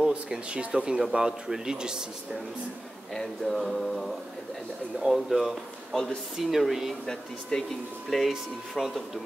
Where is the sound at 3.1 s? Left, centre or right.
Centre.